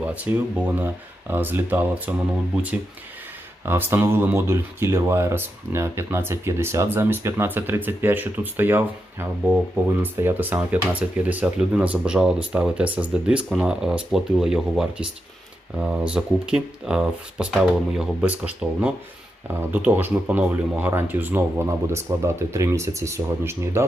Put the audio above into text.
Бо вона злітала в цьому ноутбуці. Встановили модуль Killer Virus 1550 замість 1535, що тут стояв, бо повинен стояти саме 1550. Людина забажала доставити SSD-диск, вона сплатила його вартість закупки, поставили ми його безкоштовно. До того ж, ми поновлюємо гарантію знову, вона буде складати 3 місяці з сьогоднішньої дати.